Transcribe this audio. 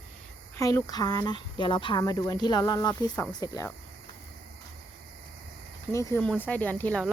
ให้ลูกค้านะ เดี๋ยวเราพามาดูอันที่เราร่อนรอบที่สองเสร็จแล้ว นี่คือมูลไส้เดือนที่เรา